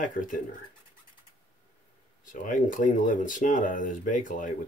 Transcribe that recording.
Lacquer thinner. So I can clean the living snot out of this Bakelite with